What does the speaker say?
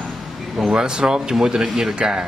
បង្វិលស្របជាមួយទ្រនិចនាឡិកា។